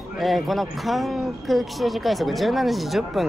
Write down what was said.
この関空吉祥寺快速17時10分。